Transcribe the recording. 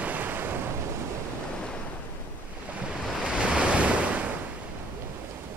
(no speech)